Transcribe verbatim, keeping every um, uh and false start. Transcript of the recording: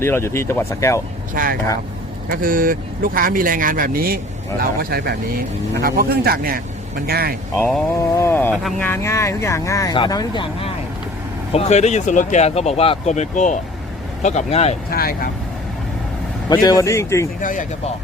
นี่เราอยู่ที่จังหวัดสระแก้ว ใช่ครับ ก็คือลูกค้ามีแรงงานแบบนี้ อ่าฮะ เราก็ใช้แบบนี้นะครับ เพราะเครื่องจักรเนี่ยมันง่าย อ๋อ มันทำงานง่ายทุกอย่างง่าย ครับ มันทำให้ทุกอย่างง่าย ผมเคยได้ยินสโลแกนเขาบอกว่าโกเมโก้เท่ากับง่าย ใช่ครับ มาเจอวันนี้จริง สิ่งที่เราอยากจะบอก